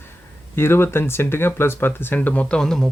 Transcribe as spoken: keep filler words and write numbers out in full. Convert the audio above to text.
இருபத்தஞ்சி சென்ட்டுங்க ப்ளஸ் பத்து சென்ட், மொத்தம் வந்து.